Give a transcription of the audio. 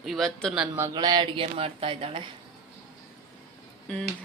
ಇವತ್ತು ನನ್ನ ಮಗಳೇ ಅಡುಗೆ ಮಾಡ್ತಾ ಇದ್ದಾಳೆ.